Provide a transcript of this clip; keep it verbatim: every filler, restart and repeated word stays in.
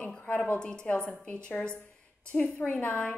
Incredible details and features. two three nine.